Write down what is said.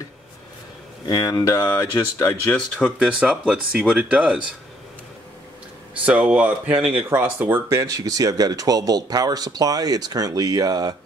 And I just hooked this up. Let's see what it does. So panning across the workbench, you can see I've got a 12-volt power supply. It's currently